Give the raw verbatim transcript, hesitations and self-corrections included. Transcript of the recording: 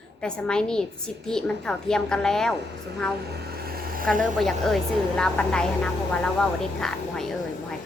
แต่สมัยนี้สิทธิมันเท่าเทียมกันแล้วสุมเฮา ก็เลยบ่อยากเอ่ยชื่อลาวปานใดหั้นนะเพราะว่าเราเว้าเด็ดขาดบ่ให้เอ่ยบ่ให้